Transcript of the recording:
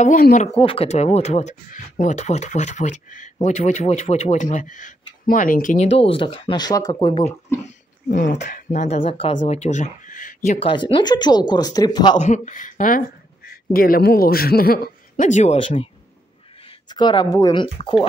Вон морковка твоя, вот, вот, вот, вот, вот, вот, вот, вот, вот, вот, вот. Маленький недоуздок. Нашла, какой был. Вот, надо заказывать уже. Якась. Ну, что челку растрепал, а? Гелем уложенную. Надежный. Скоро будем.